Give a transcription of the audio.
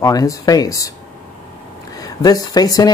On his face. This fascinating